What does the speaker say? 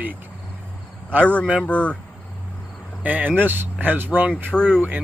I remember, and this has rung true in